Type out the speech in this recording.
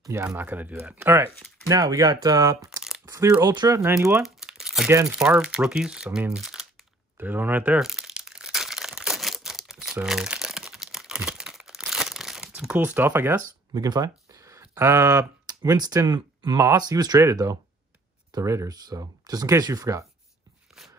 Yeah, I'm not going to do that. All right. Now we got Fleer Ultra 91. Again, Favre rookies. I mean, there's one right there. So, some cool stuff, I guess, we can find. Winston Moss. He was traded, though, the Raiders. So, just in case you forgot.